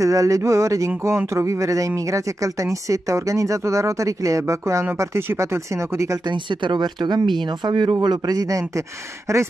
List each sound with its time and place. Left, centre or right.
0.0 s speech: right
6.8 s speech: right